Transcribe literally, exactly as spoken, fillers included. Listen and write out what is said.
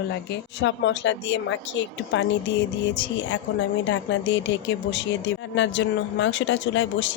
লাগে। সব মশলা দিয়ে মাখিয়ে একটু পানি দিয়ে দিয়েছি। এখন আমি ঢাকনা দিয়ে ঢেকে বসিয়ে দিব রান্নার জন্য। মাংসটা চুলায় বসিয়ে।